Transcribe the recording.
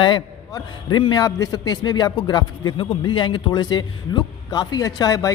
है। और रिम में आप देख सकते हैं इसमें भी आपको ग्राफिक्स देखने को मिल जाएंगे थोड़े से। लुक काफ़ी अच्छा है बाइक।